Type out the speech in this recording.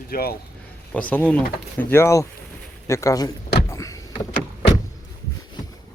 Ідеал. По салону ідеал, як кажуть.